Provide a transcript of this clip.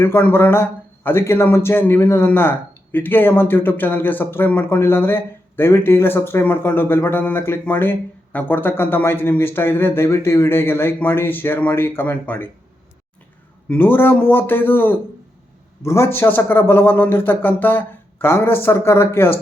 ತಿಳ್ಕೊಂಡು ಬರೋಣ. ಅದಕ್ಕಿಂತ ಮುಂಚೆ ನೀವಿನ್ನೂ ನನ್ನ ಇಟ್ಗೆ ಹೇಮಂತ್ ಯೂಟ್ಯೂಬ್ ಚಾನಲ್ಗೆ ಸಬ್ಸ್ಕ್ರೈಬ್ ಮಾಡ್ಕೊಂಡಿಲ್ಲ ಅಂದರೆ ದಯವಿಟ್ಟು ಈಗಲೇ ಸಬ್ಸ್ಕ್ರೈಬ್ ಮಾಡ್ಕೊಂಡು ಬೆಲ್ ಬಟನನ್ನು ಕ್ಲಿಕ್ ಮಾಡಿ. ನಾವು ಕೊಡ್ತಕ್ಕಂಥ ಮಾಹಿತಿ ನಿಮ್ಗೆ ಇಷ್ಟ ಆಗಿದ್ರೆ ದಯವಿಟ್ಟು ಈ ವಿಡಿಯೋಗೆ ಲೈಕ್ ಮಾಡಿ, ಶೇರ್ ಮಾಡಿ, ಕಮೆಂಟ್ ಮಾಡಿ. 135 ಬೃಹತ್ ಶಾಸಕರ ಬಲವನ್ನು ಹೊಂದಿರತಕ್ಕಂಥ ಕಾಂಗ್ರೆಸ್ ಸರ್ಕಾರಕ್ಕೆ.